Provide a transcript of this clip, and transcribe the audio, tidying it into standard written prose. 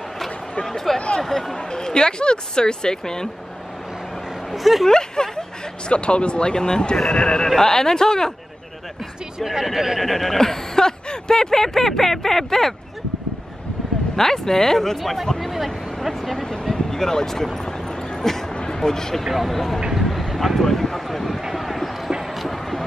You actually look so sick, man. Just got Tolga's leg in there. And then Tolga! He's teaching me how to do it. Bip, bip, bip, bip, bip, bip. Nice, man. It hurts my You like really like thrust everything, don't you? You gotta like scoop it. Or just shake your arm. I'm twerking, I'm twerking.